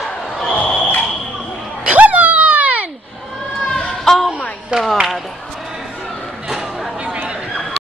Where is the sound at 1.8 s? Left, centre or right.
Right.